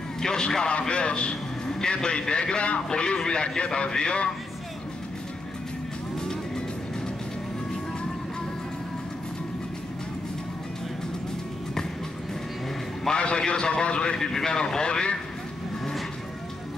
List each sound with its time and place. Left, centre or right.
0.2 s a man's voice: left
0.7 s a man's voice: left
6.1 s vehicle: left
13.1 s a sound: left
13.5 s a man's voice: left
14.1 s a man's voice: centre
14.8 s a man's voice: left